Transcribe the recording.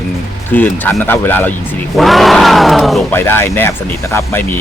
คลื่นชั้นนะครับ เวลาเรายิงซิลิโคน ลงไปได้แนบสนิทนะครับ ไม่มี